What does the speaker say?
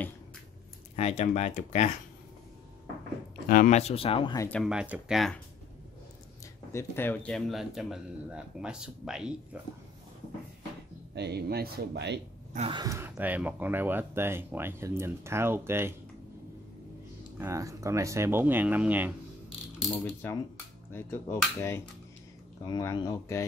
230k. Máy số 6 230k. Tiếp theo cho em lên cho mình là máy số 7. Đây máy số 7. Đây một con Daiwa ST, ngoại hình nhìn khá ok. Con này xe 4.000 5.000, mô pin sống, lấy cước ok, con lăn ok.